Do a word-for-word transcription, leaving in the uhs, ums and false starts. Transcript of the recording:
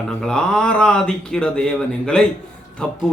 நாங்கள் ஆராதிக்கிற தேவன் எங்களை தப்பு.